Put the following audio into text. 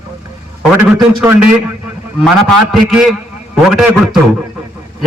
ఒకటి గుర్తుంచుకోండి, మన పార్టీకి ఒకటే గుర్తు.